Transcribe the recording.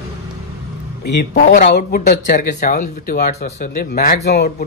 ఈ power output వచ్చేసరికి 750 watts వస్తుంది. Maximum output.